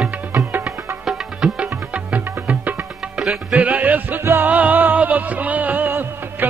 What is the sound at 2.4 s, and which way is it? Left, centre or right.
Music, right.